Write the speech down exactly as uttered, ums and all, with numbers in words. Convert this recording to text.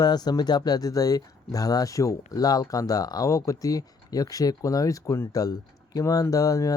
समिती आपल्या हातीत आहे धाराशिव. लाल कांदा आवक होती एकशे एकोणावीस क्विंटल. किमान दर मिळाला.